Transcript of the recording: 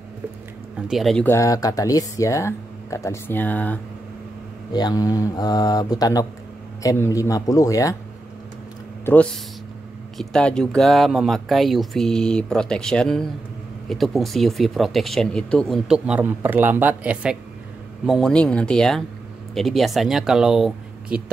Nanti ada juga katalis ya, katalisnya yang Butanox M50 ya. Terus kita juga memakai UV protection. Itu fungsi UV protection itu untuk memperlambat efek menguning nanti ya. Jadi biasanya kalau kita